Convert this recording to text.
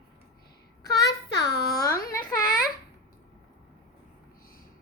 ข้อ 2 นะคะ